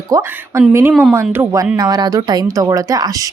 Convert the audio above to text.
ಒಂದು ಮಿನಿಮಮ್ ಅಂದರೂ 1 ಅವರ್ ಆದರೂ ಟೈಮ್ ತೊಗೊಳುತ್ತೆ. ಅಷ್ಟು.